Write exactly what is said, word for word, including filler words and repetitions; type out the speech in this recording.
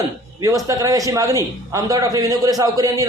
व्यवस्था करावी अशी मागणी आमदार डॉक्टर विनय कोरे सावकर यांनी.